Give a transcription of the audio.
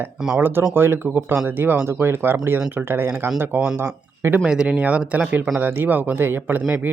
நம்ம அவ்வளோ தூரம் கோயிலுக்கு கூப்பிட்டோம், அந்த தீபா வந்து கோயிலுக்கு வர முடியாதுன்னு சொல்லிட்டாலே எனக்கு அந்த கோவம் தான். விடு மைதிலி, நீ அதை பற்றியெல்லாம் ஃபீல் பண்ணாத. தீபாவுக்கு வந்து எப்பொழுதுமே.